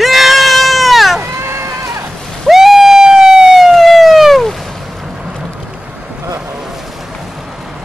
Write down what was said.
Yeah! Woo!